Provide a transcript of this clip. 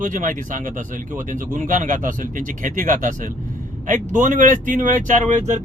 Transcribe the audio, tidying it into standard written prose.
महत्वाची माहिती सांगत असेल किंवा त्यांचं गुणगान गात असेल, त्यांची ख्याती गात असेल, एक दोन वेळेस, तीन वेळेस, चार वेळेस जर.